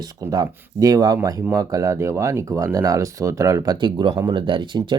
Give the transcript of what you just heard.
చేసుకుందాం. దేవా, మహిమ కళా దేవా, నీకు వందనాలు, స్తోత్రాలు. ప్రతి గృహమును దర్శించండి.